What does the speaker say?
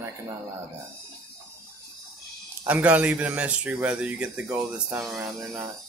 I cannot allow that. I'm going to leave it a mystery whether you get the gold this time around or not.